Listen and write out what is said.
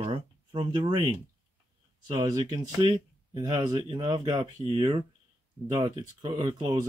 From the rain. So as you can see, it has enough gap here that it's closing.